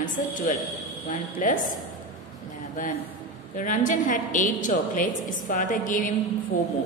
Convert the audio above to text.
Answer 12. 1 plus 11. Ranjan had 8 chocolates. His father gave him 4 more.